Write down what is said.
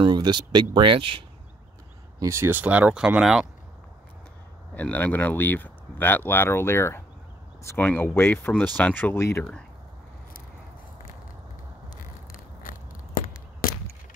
Remove this big branch. You see this lateral coming out, and then I'm going to leave that lateral there. It's going away from the central leader.